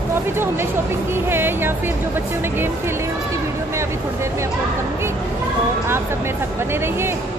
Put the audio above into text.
तो अभी जो हमने शॉपिंग की है या फिर जो बच्चों ने गेम खेले हैं उसकी वीडियो मैं अभी थोड़ी देर में अपलोड करूँगी, और आप सब मेरे साथ बने रहिए।